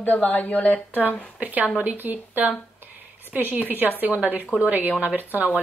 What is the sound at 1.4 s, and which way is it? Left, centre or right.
A woman's voice, right.